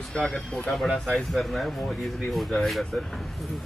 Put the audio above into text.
उसका अगर छोटा बड़ा साइज करना है वो इजीली हो जाएगा सर।